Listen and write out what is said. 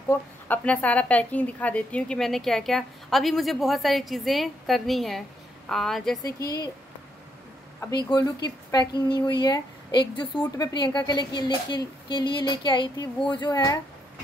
आपको अपना सारा पैकिंग दिखा देती हूँ कि मैंने क्या क्या, अभी मुझे बहुत सारी चीज़ें करनी है। जैसे कि अभी गोलू की पैकिंग नहीं हुई है। एक जो सूट मैं प्रियंका के लिए लेके आई थी वो जो है।